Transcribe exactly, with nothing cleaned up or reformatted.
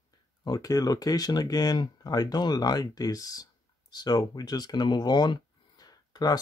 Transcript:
Okay, location again. I don't like this, so we're just gonna move on. Class.